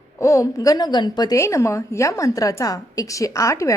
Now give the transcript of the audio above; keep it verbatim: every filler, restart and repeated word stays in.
ओम गण गणपते नम या मंत्राचा एकशे आठ वेळा.